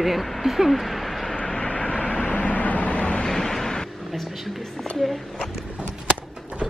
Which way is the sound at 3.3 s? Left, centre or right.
Centre.